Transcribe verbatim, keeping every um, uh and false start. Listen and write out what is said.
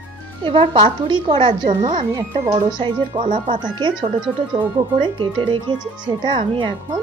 এবার পাতুরি করার জন্য আমি একটা বড় সাইজের কলা পাতাকে ছোট ছোট চৌকো করে কেটে রেখেছি, সেটা আমি এখন।